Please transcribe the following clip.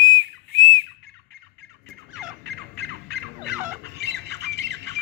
(no speech)